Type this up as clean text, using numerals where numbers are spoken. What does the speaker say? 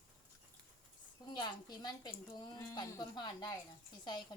ทุกอย่างที่มันเป็นถุงกันความร้อนได้นะที่ใส่ข